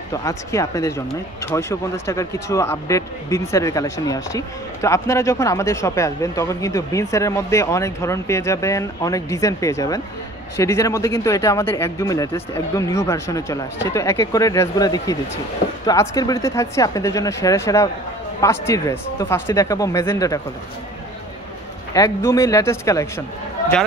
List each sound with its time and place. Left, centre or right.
0.1 s speech: centre
21.9 s speech: centre